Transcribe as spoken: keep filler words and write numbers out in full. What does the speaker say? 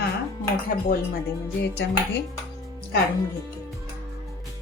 हा मोठ्या बोलमध्ये म्हणजे याच्यामध्ये काढून घेते.